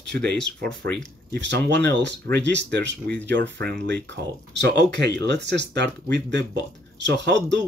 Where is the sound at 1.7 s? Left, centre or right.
Right.